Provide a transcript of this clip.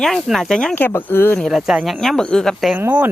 น่าจะยังแค่บักอือนี่ล่ะจ้ะ ยังบักอือกับแตงโม